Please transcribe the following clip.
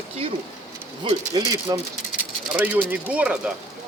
Квартиру в элитном районе города.